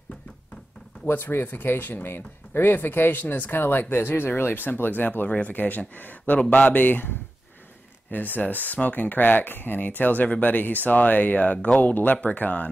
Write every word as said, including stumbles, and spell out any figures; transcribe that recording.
What's reification mean? Reification is kind of like this. Here's a really simple example of reification. Little Bobby is uh, smoking crack, and he tells everybody he saw a uh, gold leprechaun.